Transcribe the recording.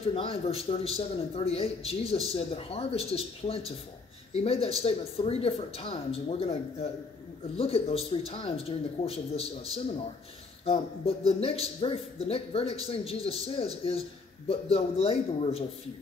9, verse 37 and 38, Jesus said that harvest is plentiful. He made that statement three different times, and we're going to look at those three times during the course of this seminar. But the very next thing Jesus says is, but the laborers are few.